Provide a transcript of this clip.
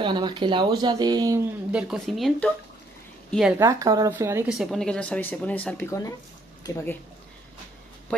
Nada más que la olla del cocimiento y el gas, que ahora lo fregaré, que se pone, que ya sabéis, se pone de salpicones, que para qué. Pues.